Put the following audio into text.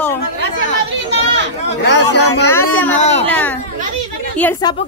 Gracias, madrina. Gracias, madrina. Gracias, madrina. ¿Y el sapo?